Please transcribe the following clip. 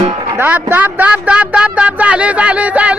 दाब दाब दाब दाब दाब दाब. झाली झाली झाली.